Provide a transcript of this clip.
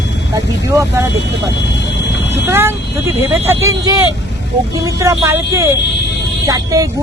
তার ভিডিও আপনারা দেখতে পাবেন। সুতরাং যদি ভেবে থাকেন যে অগ্নিমিত্রা পালকে চারটে।